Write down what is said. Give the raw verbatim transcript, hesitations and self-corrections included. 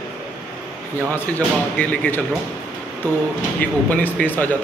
यहाँ से जब आगे लेके चल रहा हूँ तो ये ओपन स्पेस आ जाता है।